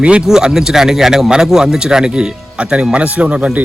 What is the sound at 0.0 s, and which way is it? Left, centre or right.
Speech, right.